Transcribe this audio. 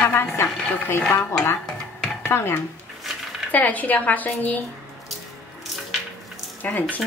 啪啪响就可以关火啦，放凉。再来去掉花生衣，要很轻。